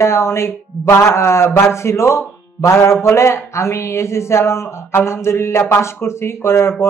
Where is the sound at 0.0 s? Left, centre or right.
Left.